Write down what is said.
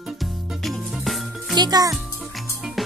Kika.